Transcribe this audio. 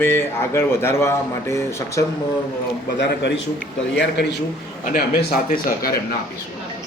આગળ વધારવા માટે સક્ષમ બધાને કરીશું, તૈયાર કરીશું અને અમે સાથે સહકાર એમને આપીશું.